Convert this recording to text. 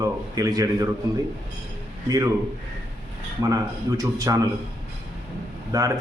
తెలియజేయడం జరుగుతుంది. మీరు మన యూట్యూబ్ ఛానల్ దారి.